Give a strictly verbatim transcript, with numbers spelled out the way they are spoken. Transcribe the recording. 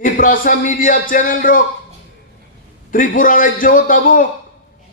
Tiprasa media channel rok Tripura রাজ্য তাবুক।